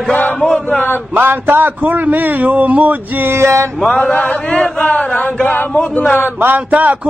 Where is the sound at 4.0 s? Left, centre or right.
Left.